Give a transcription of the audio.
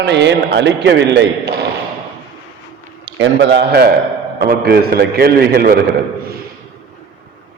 ஏன் அளிக்கவில்லை என்பதாக நமக்கு சில கேள்விகள் வருகிறது.